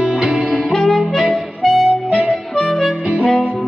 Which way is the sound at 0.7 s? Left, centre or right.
Centre.